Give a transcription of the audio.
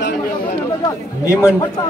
Niman.